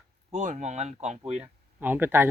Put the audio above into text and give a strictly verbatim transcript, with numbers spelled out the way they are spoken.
พูดมองกันกองปุ๋ยนะ เอามันไปตาย.